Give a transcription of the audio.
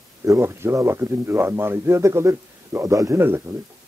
O vakit Cenab-ı Hakk'ın rahmaniyeti nerede kalır? Ve adaleti nerede kalır?